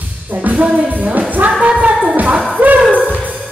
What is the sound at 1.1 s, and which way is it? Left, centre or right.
Music, right.